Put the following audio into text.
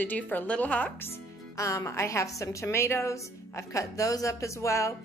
To do for Little Hawks. I have some tomatoes. I've cut those up as well.